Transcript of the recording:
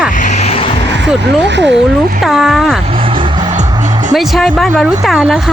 สุดลูกหูลูกตา ไม่ใช่บ้านวารุตานะคะ